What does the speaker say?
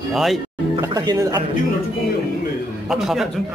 Ai, tak takin a tha.